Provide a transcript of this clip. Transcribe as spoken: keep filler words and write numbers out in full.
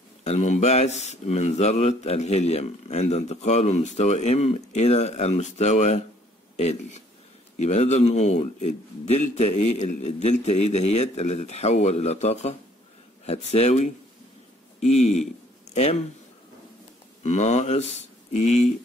المنبعث من ذرة الهيليوم عند انتقاله من مستوى M إلى المستوى L. يبقى نقدر نقول ال delta E، ال delta E دهيت اللي تتحول إلى طاقة هتساوي E M ناقص E.